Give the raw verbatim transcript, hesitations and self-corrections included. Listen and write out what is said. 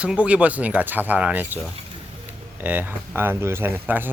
승복 입었으니까 자살 안 했죠. 예, 하나, 둘, 셋, 넷, 다섯.